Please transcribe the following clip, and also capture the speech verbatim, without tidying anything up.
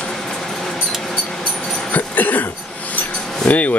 Anyway.